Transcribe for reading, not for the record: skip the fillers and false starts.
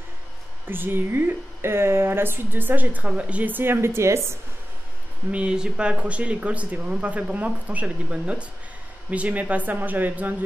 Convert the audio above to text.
Que j'ai eu. À la suite de ça, j'ai essayé un BTS, mais j'ai pas accroché. L'école, c'était vraiment pas fait pour moi. Pourtant, j'avais des bonnes notes. Mais j'aimais pas ça. Moi, j'avais besoin.